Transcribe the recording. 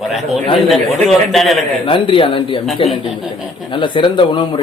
பொழுதுபோக்கு தானே எனக்கு. நன்றியா, நன்றியா, மிக்க நன்றி, மிக்க நன்றி. நல்ல சிறந்த உணவு முறை.